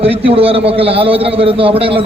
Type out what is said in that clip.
പിരിച്ചുവിടുവാനും ഒക്കെ ആലോചനകൾ വരുന്നു. അവിടെയുള്ള.